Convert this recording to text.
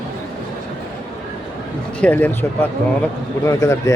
Diğerlerini çöpe attım ama bak burada ne kadar değerli.